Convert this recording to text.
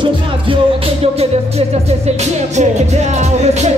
Más yo, aquello que desprecias es el tiempo. Check it out.